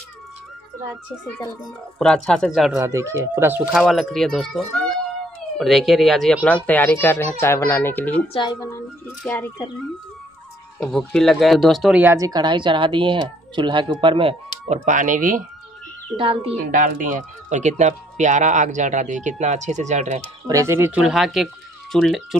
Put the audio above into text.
पूरा अच्छे से जल गया, पूरा अच्छा से जल रहा है। देखिए पूरा सूखा हुआ लकड़ी है दोस्तों। और देखिए रिया जी अपना तैयारी कर रहे हैं चाय बनाने के लिए। चाय बनाने के लिए तैयारी कर रहे हैं। भूख भी लग गए दोस्तों। रिया जी कढ़ाई चढ़ा दिए हैं चूल्हा के ऊपर में और पानी भी डाल दिए हैं। और कितना प्यारा आग जल रहा है, देखिए कितना अच्छे से जल रहे हैं। और ऐसे भी चूल्हा के।